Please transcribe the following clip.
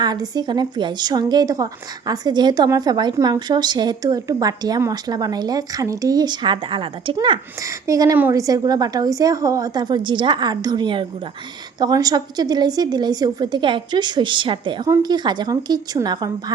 আর দিছি এখানে পেঁয়াজ। সঙ্গে এই দেখো, আজকে যেহেতু আমার ফেভারিট মাংস, সেহেতু একটু বাটিয়া মশলা বানাইলে খানিটাই স্বাদ আলাদা, ঠিক না? তো এখানে মরিচের গুঁড়া বাটা হয়েছে, তারপর জিরা আর ধনিয়ার গুঁড়া। তখন সব কিছু দিলাইছি উপরে থেকে একটু সরিষাতে। এখন কি কাজ, এখন কিচ্ছু না, এখন।